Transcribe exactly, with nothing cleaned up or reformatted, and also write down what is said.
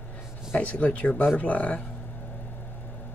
Basically, it's your butterfly.